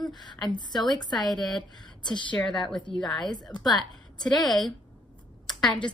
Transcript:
I'm so excited to share that with you guys. But today, I'm just